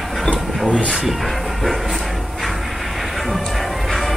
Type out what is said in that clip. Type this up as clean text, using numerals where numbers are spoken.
美味しい。